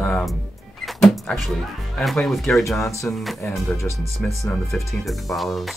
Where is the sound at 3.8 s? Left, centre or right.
Left.